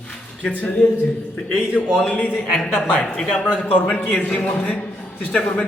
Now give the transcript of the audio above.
ঠিক আছে? তো এই যে অনলি যে একটা পাইপ, এটা আপনারা করবেন কি এসডির মধ্যে চেষ্টা করবেন।